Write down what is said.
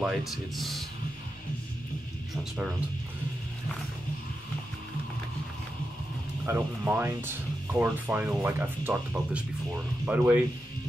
Light, it's transparent. I don't mind colored vinyl, like I've talked about this before. By the way,